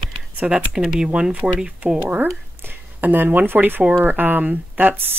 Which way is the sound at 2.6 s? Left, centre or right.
Right.